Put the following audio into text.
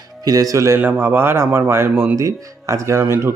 ফিরে চলে এলাম আবার আমার মায়ের মন্দির। আজকে আর আমি।